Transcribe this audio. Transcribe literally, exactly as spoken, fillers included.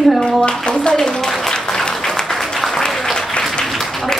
向我啊，好犀利喎！